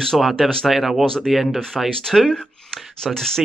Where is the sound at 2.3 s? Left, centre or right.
Left.